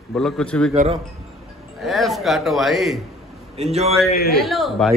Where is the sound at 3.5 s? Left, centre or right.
Centre.